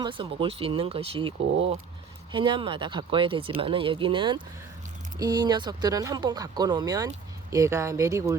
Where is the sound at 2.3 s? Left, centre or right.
Centre.